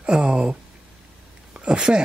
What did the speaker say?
effect.